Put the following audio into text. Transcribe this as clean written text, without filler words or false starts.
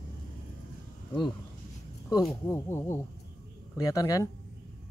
Kelihatan kan?